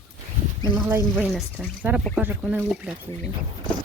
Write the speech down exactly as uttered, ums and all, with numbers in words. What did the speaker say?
Не могла їм винести. Зараз покажу, як вони луплять її.